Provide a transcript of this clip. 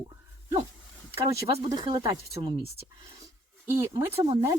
Ну, коротше, вас буде хилитати в цьому місці. І ми цьому не